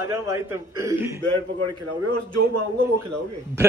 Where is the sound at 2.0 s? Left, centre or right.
Right.